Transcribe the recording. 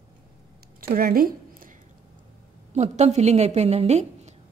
చూడండి, మొత్తం ఫిల్లింగ్ అయిపోయిందండి.